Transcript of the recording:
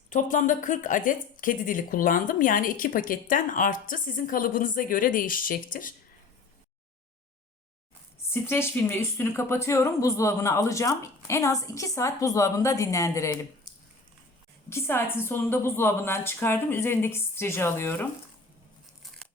Toplamda 40 adet kedi dili kullandım. Yani 2 paketten arttı. Sizin kalıbınıza göre değişecektir. Streç filmle üstünü kapatıyorum. Buzdolabına alacağım. En az 2 saat buzdolabında dinlendirelim. 2 saatin sonunda buzdolabından çıkardım. Üzerindeki streci alıyorum.